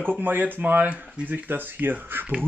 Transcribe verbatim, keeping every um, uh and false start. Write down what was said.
Gucken wir jetzt mal, wie sich das hier sprüht.